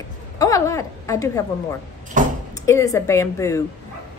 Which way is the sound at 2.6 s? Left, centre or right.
Centre.